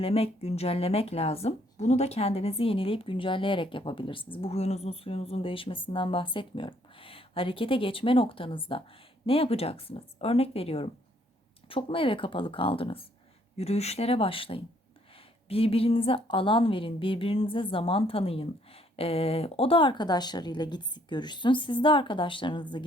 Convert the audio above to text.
Yenilemek, güncellemek lazım. Bunu da kendinizi yenileyip güncelleyerek yapabilirsiniz. Bu huyunuzun suyunuzun değişmesinden bahsetmiyorum. Harekete geçme noktanızda ne yapacaksınız? Örnek veriyorum. Çok mu eve kapalı kaldınız? Yürüyüşlere başlayın. Birbirinize alan verin, birbirinize zaman tanıyın. O da arkadaşlarıyla gitsin görüşsün. Siz de arkadaşlarınızla.